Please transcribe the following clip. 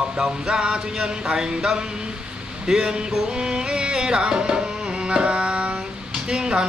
Đồng gia chư nhân thành tâm tiên cũng ý đẳng tinh thần.